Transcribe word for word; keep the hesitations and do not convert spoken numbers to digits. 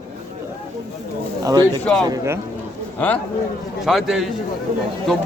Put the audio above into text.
আবার দেখতেছে কাকা। হ্যাঁ, সাড়ে তেইশ।